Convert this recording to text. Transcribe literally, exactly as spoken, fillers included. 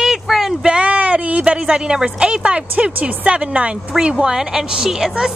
Friend Betty. Betty's I D number is eight five two two seven nine three one, and she is a